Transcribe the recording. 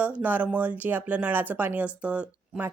Normal जे आपलं नळाचं पाणी असतं.